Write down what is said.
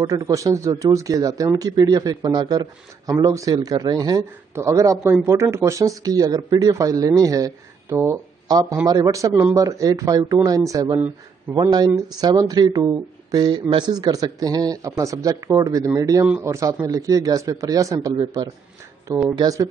Important questions जो choose किए जाते हैं उनकी PDF एक बनाकर हम लोग सेल कर रहे हैं। तो अगर आपको इंपॉर्टेंट क्वेश्चंस की अगर PDF file लेनी है तो आप हमारे व्हाट्सएप नंबर 8529719732 पे मैसेज कर सकते हैं, अपना subject code with medium और साथ में लिखिए गैस पेपर या सैम्पल पेपर। तो गैस पेपर।